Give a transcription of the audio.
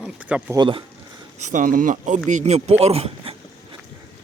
От така погода станом на обідню пору.